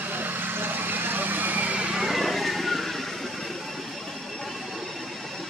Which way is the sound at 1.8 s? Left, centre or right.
Right.